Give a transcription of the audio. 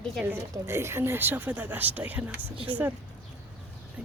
এইখানে সফেদা গাছটা এখানে আছে, দেখছেন?